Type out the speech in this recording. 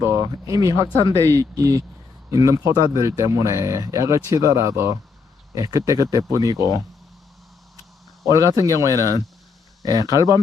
이미 확산되어 있는 포자들 때문에 약을 치더라도 그때그때 뿐이고, 올 같은 경우에는 갈반.